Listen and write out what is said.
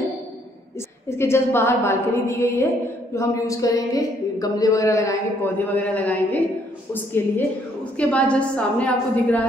इसके जस्ट बाहर बालकनी दी गई है जो हम यूज़ करेंगे, गमले वगैरह लगाएंगे, पौधे वगैरह लगाएंगे उसके लिए। उसके बाद जस्ट सामने आपको दिख रहा है।